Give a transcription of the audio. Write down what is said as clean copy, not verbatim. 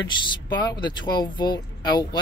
Spot with a 12-volt outlet.